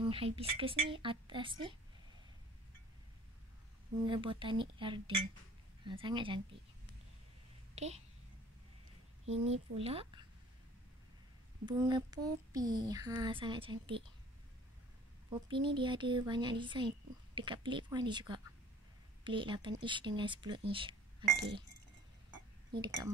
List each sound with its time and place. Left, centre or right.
0.0 s speech: centre
4.0 s speech: centre
7.7 s a child's voice: centre
9.3 s speech: centre
11.6 s speech: centre
15.2 s speech: centre
20.7 s a sound: centre